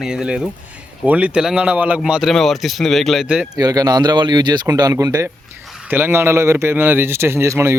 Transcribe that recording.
ఏది లేదు. ఓన్లీ తెలంగాణ వాళ్ళకు మాత్రమే వర్తిస్తుంది వెహికల్ అయితే. ఎవరికైనా ఆంధ్ర వాళ్ళు యూజ్ చేసుకుంటా అనుకుంటే తెలంగాణలో ఎవరి పేరు మీద రిజిస్ట్రేషన్ చేసి మనం.